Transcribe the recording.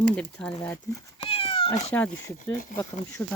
De bir tane verdim. Aşağı düşürdü. Bakalım şuradan.